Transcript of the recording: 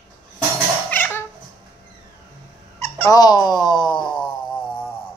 Oh.